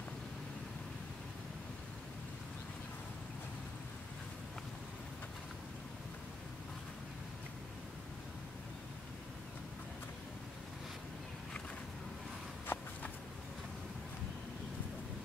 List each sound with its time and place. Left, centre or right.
12.7 s walk: left